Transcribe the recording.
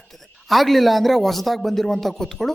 ಆಗಲಿಲ್ಲ ಅಂದರೆ ಹೊಸದಾಗಿ ಬಂದಿರುವಂಥ ಕೊತ್ತುಗಳು.